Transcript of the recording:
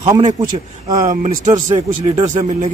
हमने कुछ मिनिस्टर से, कुछ लीडर से मिलने की।